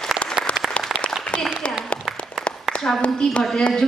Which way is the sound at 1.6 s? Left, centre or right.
Left.